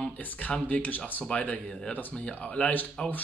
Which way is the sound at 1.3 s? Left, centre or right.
Left.